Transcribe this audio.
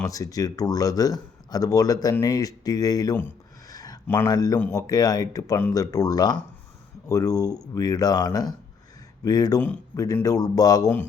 താമസിച്ചിട്ടുള്ളത്. അതുപോലെ തന്നെ ഇഷ്ടികയിലും മണലിലും ഒക്കെ ആയിട്ട് പണിതിട്ടുള്ള ഒരു വീടാണ്. വീടും വീടിന്റെ ഉൾഭാഗവും.